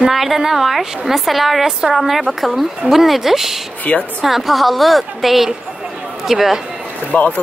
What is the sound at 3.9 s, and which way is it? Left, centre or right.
Speech, left.